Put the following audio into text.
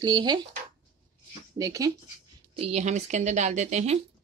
ली है, देखें, तो ये हम इसके अंदर डाल देते हैं।